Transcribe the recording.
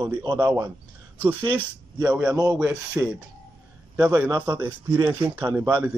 On the other one. So since they were not well fed, that's why you now start experiencing cannibalism.